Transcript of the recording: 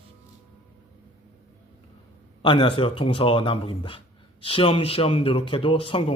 안녕하세요. 동서남북입니다. 시험시험 노력해도 성공.